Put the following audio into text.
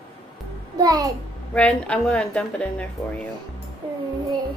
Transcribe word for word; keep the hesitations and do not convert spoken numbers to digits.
Red. Red? I'm gonna dump it in there for you. Mm-hmm.